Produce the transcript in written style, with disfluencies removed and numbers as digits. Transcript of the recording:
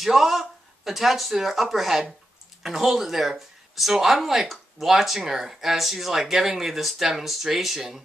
Jaw attached to their upper head and hold it there. So I'm like watching her as she's like giving me this demonstration.